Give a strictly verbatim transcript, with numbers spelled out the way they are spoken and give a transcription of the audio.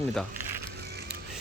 입니다.